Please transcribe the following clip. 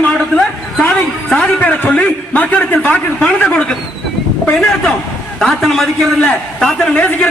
மாவட்டத்தில் சாதி பேரை சொல்லி மக்களிடத்தில் வாக்கு பணத்தை கொடுக்குது. இப்ப என்ன அர்த்தம்? தாத்தனை மதிக்கிறது இல்ல, தாத்தனை நேசிக்கிறது.